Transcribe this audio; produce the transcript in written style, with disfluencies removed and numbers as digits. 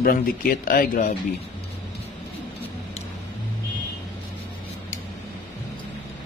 Sobrang dikit. Ay, grabe.